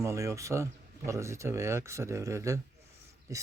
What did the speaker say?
Yoksa parazite veya kısa devrede.